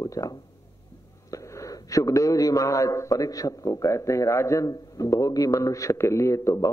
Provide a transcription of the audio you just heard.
जाओ। सुखदेव जी महाराज परीक्षित को कहते हैं, राजन, भोगी मनुष्य के लिए तो।